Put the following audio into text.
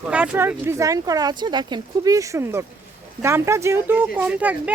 Cutwork design করা আছে, দেখেন খুবই সুন্দর। দামটা যেহেতু কম থাকবে।